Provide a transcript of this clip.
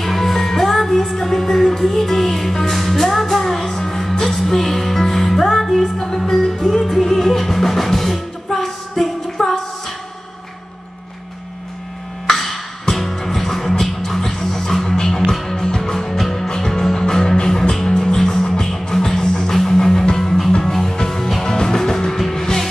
Body's got me feeling giddy. Love has touched me. Body's got me feeling giddy. Dangerous, dangerous.